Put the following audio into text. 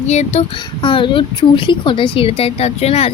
গিয়ে তো ওর চুলই কটা ছিল, তাই তার জন্য।